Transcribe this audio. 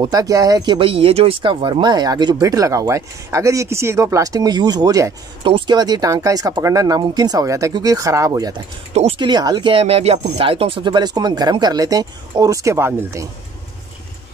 होता क्या है कि भाई ये जो इसका वर्मा है, आगे जो बिट लगा हुआ है, अगर ये किसी एक दो प्लास्टिक में यूज़ हो जाए तो उसके बाद ये टांका इसका पकड़ना नामुमकिन सा हो जाता है, क्योंकि ये ख़राब हो जाता है। तो उसके लिए हल क्या है मैं अभी आपको बता देता हूँ। सबसे पहले इसको मैं गर्म कर लेते हैं और उसके बाद मिलते हैं।